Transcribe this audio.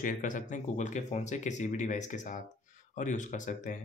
Share कर सकते हैं गूगल के फ़ोन से किसी भी डिवाइस के साथ और यूज़ कर सकते हैं।